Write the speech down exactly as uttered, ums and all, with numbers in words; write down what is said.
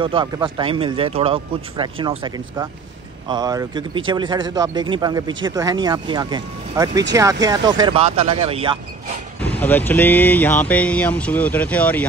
हो तो आपके पास टाइम मिल जाए थोड़ा कुछ fraction of seconds का। और क्योंकि पीछे वाली साइड से तो आप देख नहीं पाएंगे, पीछे तो है नहीं आपकी आंखें, अगर पीछे आंखें हैं तो फिर बात अलग है भैया। अब एक्चुअली यहाँ पे ही हम सुबह उतरे थे और यहाँ।